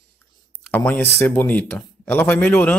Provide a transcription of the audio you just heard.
Amanhecer Bonita. Ela vai melhorando.